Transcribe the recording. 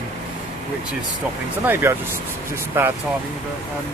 which is stopping. So maybe I just bad timing, but.